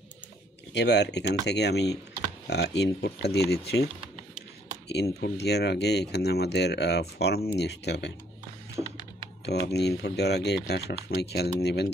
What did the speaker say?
এবার এখান থেকে আমি ইনপুটটা দিয়ে দিচ্ছি। ইনপুট দেওয়ার আগে এখানে আমাদের ফর্ম নিয়ে আসতে হবে। তো আপনি ইনপুট দেওয়ার আগে এটা সবসময় খেয়াল নেবেন।